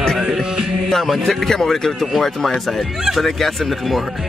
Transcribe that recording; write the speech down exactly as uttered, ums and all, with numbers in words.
Nah, man, take the camera over a little more to my side so they can see a little more.